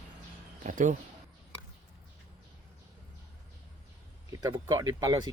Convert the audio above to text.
Lepah tu kito bekok di palo.